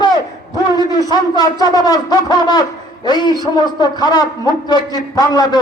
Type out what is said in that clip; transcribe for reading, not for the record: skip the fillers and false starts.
দুর্নীতি, সন্ত্রাস, চাঁদাবাজ, দখলবাজ, এই সমস্ত খারাপ মুক্ত একটি বাংলাদেশ।